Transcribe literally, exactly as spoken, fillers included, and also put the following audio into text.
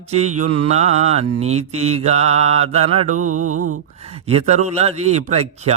చియున్న నీతిగాదనడు ఇతరులది Prakhya.